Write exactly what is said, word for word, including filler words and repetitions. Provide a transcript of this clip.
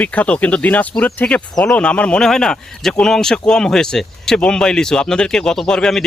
বিখ্যাত, কিন্তু দিনাজপুরের থেকে ফলন আমার মনে হয় না যে কোনো অংশে কম হয়েছে। সে বোম্বাই লিচু আপনাদেরকে গত পর্বে আমি।